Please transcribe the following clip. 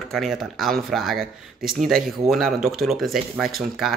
Kan je dat dan aanvragen. Het is niet dat je gewoon naar een dokter loopt en zegt, mag ik zo'n kaart?